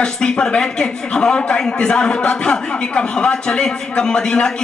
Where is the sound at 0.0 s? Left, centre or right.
Centre.